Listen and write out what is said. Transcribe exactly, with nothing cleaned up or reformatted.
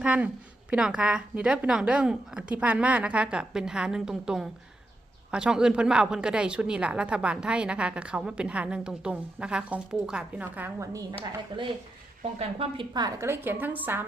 ท่านพี่น้องคะนี่เด้อพี่น้องเด้อที่ผ่านมานะคะก็เป็นหาหนึ่งตรงๆช่องอื่นเพิ่นมาเอาเพิ่นก็ได้ชุดนี้ละรัฐบาลไทยนะคะกับเขามาเป็นหาหนึ่งตรงๆนะคะ ของปูค่ะพี่น้องคะงวดนี้นะคะแอดก็เลยป้องกันความผิดพลาดแอดก็เลยเขียนทั้งสาม